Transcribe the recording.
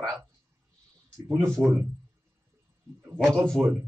Prato. E punha o forno. Volta ao forno.